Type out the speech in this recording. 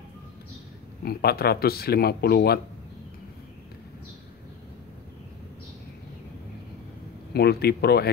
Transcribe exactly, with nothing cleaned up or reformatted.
empat ratus lima puluh watt Multipro.